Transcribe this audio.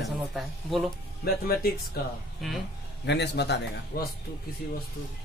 होता है, बोलो। मैथमेटिक्स का। गणेश बता देगा। वस्तु, किसी वस्तु।